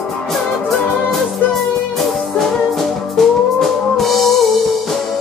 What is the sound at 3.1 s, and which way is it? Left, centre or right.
Music, centre.